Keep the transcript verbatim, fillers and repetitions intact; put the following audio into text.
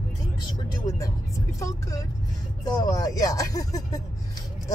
Thanks for doing that. So I felt good. So, uh, yeah.